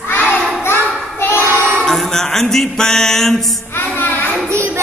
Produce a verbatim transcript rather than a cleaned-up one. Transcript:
أنا عندي pants. أنا عندي.